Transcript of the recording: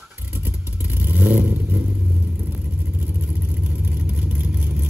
(no speech)